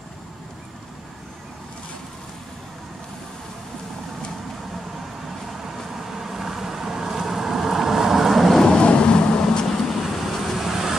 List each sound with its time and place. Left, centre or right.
5.5 s vehicle: centre
8.6 s vehicle: left
9.8 s vehicle: centre
10.6 s vehicle: centre